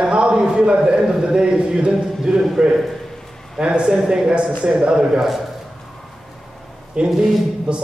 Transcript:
And how do you feel at the end of the day if you didn't pray? And the same thing as the same the other guy. Indeed, the